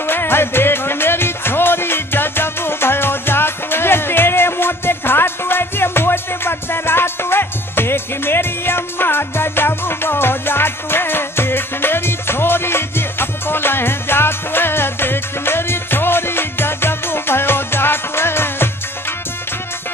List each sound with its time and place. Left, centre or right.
0.0 s music: left